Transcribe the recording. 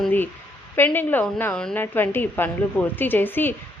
పెండింగ్లో ఉన్నటువంటి పనులు పూర్తి చేసి.